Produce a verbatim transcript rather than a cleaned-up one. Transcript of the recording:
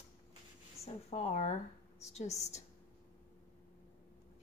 So far, it's just